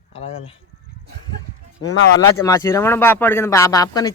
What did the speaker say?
అలాగే మా వల్ల మా చిరమణ బాప అడిగింది, బాప కానీ.